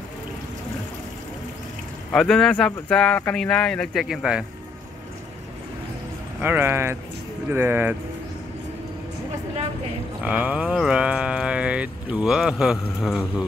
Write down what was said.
Oh, doon na sa kanina, yung nag-check-in tayo. Alright. Look at that. Bukas na lang eh. Alright. Whoa.